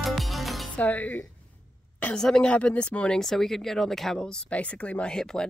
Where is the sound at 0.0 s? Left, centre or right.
Centre.